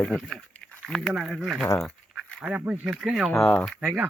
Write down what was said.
मी का लागायचं नाही. हा. अरे, आपण शेतकरी आहोत. नाही का?